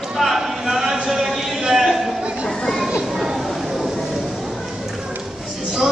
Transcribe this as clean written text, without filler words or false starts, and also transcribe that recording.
La lancia d'Achille! Si sono.